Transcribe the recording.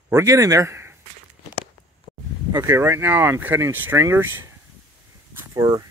We're getting there. Okay, right now I'm cutting stringers for